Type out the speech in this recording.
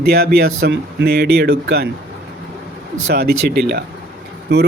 വിദ്യാഭ്യാസം നേടിയെടുക്കാൻ സാധിച്ചിട്ടില്ല. 100.